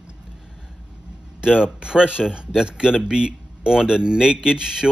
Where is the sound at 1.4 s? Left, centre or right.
Right.